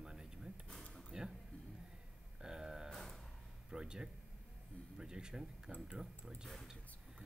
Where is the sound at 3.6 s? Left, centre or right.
Centre.